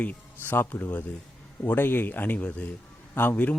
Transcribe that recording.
சாப்பிடுவது, உடையை அணிவது, நாம் விரும்பும்.